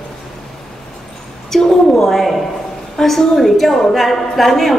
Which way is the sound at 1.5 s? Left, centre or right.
Centre.